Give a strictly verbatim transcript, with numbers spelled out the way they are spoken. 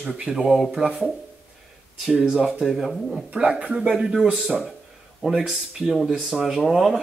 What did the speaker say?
Le pied droit au plafond. Tirez les orteils vers vous. On plaque le bas du dos au sol. On expire, on descend la jambe.